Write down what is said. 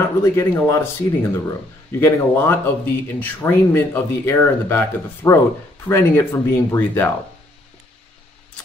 Not really getting a lot of seating in the room. You're getting a lot of the entrainment of the air in the back of the throat, preventing it from being breathed out.